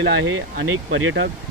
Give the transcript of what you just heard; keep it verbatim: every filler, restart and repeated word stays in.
आहे. अनेक पर्यटक.